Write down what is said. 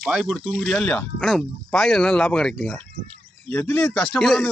பாய் போட்டு தூங்குறியா இல்லையா? ஆனால் பாயில் நல்லா லாபம் கிடைக்குங்களா? எதுலேயும் கஷ்டப்படாம.